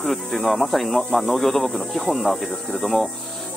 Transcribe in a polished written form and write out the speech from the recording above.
るっていうのはまさに農業土木の基本なわけですけれども。